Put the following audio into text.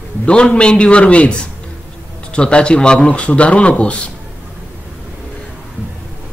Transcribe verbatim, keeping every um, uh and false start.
Don't mend your ways. स्वतःची वागणूक सुधारू नकोस.